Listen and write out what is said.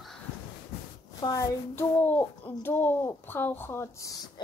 Well do brauch et.